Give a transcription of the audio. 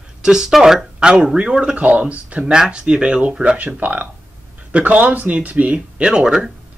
To start, I will reorder the columns to match the available production file. The columns need to be in order.